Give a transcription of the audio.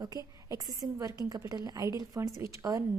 Okay, excessive working capital, idle funds which earn.